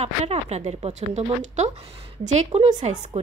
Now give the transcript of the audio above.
আপনারা আপনাদের পছন্দ মতো যে কোনো সাইজ করে।